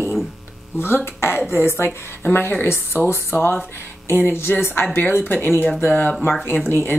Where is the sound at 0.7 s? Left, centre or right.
Left.